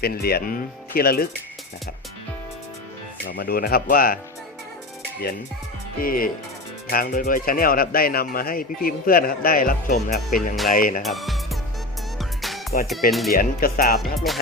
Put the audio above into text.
เป็นเหรียญที่ระลึกนะครับ เรามาดูนะครับว่า เหรียญที่ทางโดยรวย Channel นะครับได้นำมาให้พี่ๆเพื่อนๆนะครับ ได้รับชมนะครับเป็นอย่างไรนะครับ ก็จะเป็นเหรียญกระสาบนะครับโลหะ